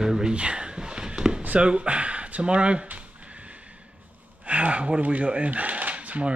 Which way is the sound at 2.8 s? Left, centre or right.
Right.